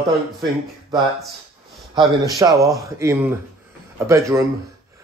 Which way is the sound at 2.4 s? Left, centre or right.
Centre.